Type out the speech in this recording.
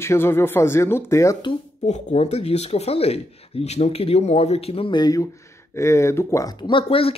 Resolveu fazer no teto por conta disso que eu falei. A gente não queria o móvel aqui no meio do quarto. Uma coisa que